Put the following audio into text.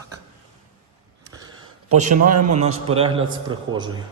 Починаємо наш перегляд з прихожої.